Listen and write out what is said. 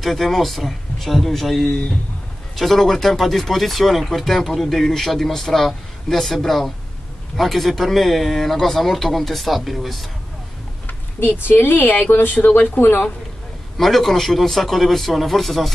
Te mostra, cioè tu c'hai solo quel tempo a disposizione, in quel tempo tu devi riuscire a dimostrare di essere bravo. Anche se per me è una cosa molto contestabile questa. Dici, e lì hai conosciuto qualcuno? Ma lì ho conosciuto un sacco di persone, forse sono